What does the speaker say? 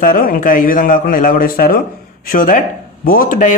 ఇంకా ఈ విధంగా కాకుండా ఇలా కూడా ఇస్తారు. Show that both.